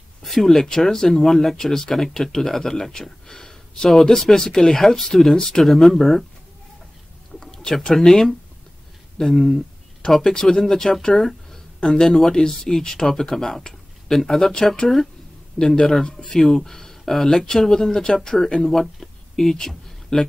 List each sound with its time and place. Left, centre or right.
0.2 s speech: centre
7.3 s speech: centre